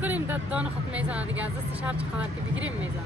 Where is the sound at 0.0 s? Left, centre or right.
Centre.